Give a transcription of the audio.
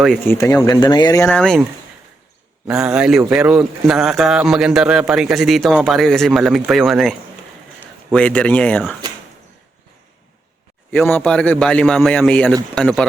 Oy, kita nyo, ang ganda ng area namin. Nakakaaliw. Pero maganda pa rin kasi dito, mga pare, kasi malamig pa yung ano eh, weather niya eh. Oh. Yung mga pare ko, bali mamaya may ano pa.